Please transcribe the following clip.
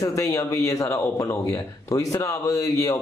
सकते हैं यहाँ पे ये सारा ओपन हो गया है। तो इस तरह आप ये।